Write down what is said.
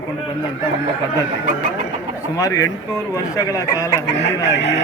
ಬಂದಂಥ ಒಂದು ಪದ್ಧತಿ. ಸುಮಾರು 800 ವರ್ಷಗಳ ಕಾಲ ಹಿಂದಿನ ಈ.